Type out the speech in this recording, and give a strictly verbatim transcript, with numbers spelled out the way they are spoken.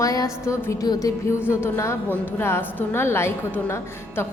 আসতো ভিডিওতে ভিউজ হতো না, বন্ধুরা আসতো না, লাইক হতো না, তখন।